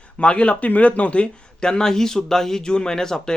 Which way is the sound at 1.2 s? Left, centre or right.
Left.